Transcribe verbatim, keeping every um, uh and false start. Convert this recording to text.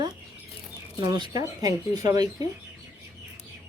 নমস্কার, thank you সবাইকে।